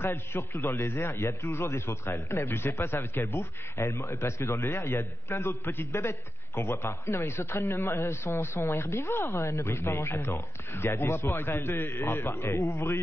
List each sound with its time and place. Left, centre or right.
0.0 s a man's voice: left